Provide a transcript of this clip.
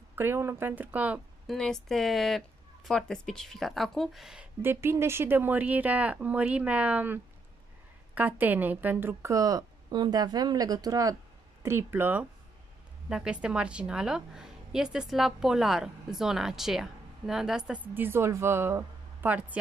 Creionul pentru că nu este foarte specificat. Acum depinde și de mărimea catenei, pentru că unde avem legătura triplă, dacă este marginală, este slab polar zona aceea. Da? De asta se dizolvă parțial.